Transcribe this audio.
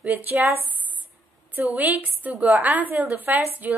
With just 2 weeks to go until the 1st July.